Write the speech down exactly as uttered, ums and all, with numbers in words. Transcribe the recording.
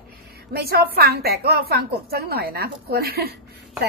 ไม่ชอบฟังแต่ก็ฟังกบสักหน่อยนะทุกคน แต่